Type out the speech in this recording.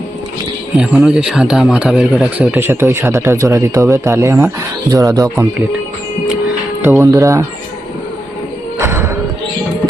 এখনও যে সাদা মাথা বের করে রাখছে ওটার সাথে ওই সাদাটা জোড়া দিতে হবে, তাহলে আমার জোড়া দেওয়া কমপ্লিট। তো বন্ধুরা।